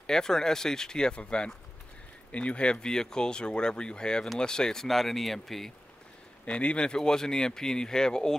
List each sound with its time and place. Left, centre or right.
0.0 s speech: centre
6.4 s speech: left